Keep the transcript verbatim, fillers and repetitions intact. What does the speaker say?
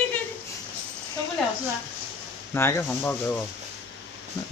受不了是吧？拿一个红包给我。